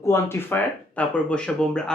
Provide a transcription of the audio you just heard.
Quantifier, তারপর বসাবো আমরা।